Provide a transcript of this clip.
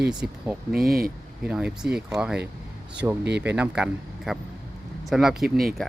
16 นี้พี่น้อง FC ขอให้โชคดีไปนำกันครับ สำหรับคลิปนี้ก็